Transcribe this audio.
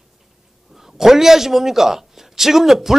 골리앗이 뭡니까? 지금요.